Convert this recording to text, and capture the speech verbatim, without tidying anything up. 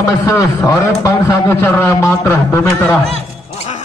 में शेष और एक पॉइंट आगे चल रहा है मात्र बेमेतरा।